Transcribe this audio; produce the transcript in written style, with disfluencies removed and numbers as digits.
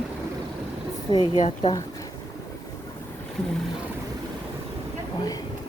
Це я так. Ой.